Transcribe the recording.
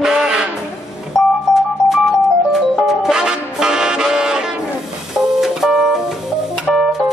(no speech)